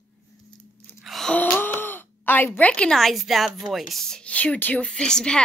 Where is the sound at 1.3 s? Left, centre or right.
Centre.